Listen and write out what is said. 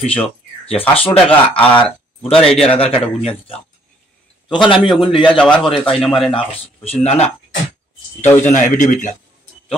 অফিসো যে 500 টাকা আর voter ID আর আধার card ওগুন নিয়া দিতাম। তখন আমি ওগুন লইয়া যাওয়ার পরে তাইন আমারে না করছে, কইছইন, "না, না, ইটা অইতো না, এফিডেভিট লাগবো।"